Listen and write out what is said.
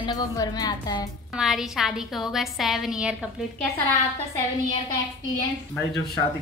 नवंबर में आता है। हमारी शादी का होगा 7 ईयर कंप्लीट। कैसा रहा आपका 7 ईयर का एक्सपीरियंस? भाई जब शादी।